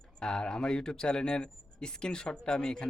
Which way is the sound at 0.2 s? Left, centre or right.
Centre.